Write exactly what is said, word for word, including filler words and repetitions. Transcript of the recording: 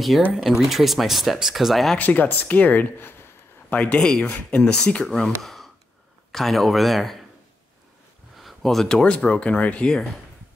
Here and retrace my steps, because I actually got scared by Dave in the secret room, kind of over there. Well, the door's broken right here.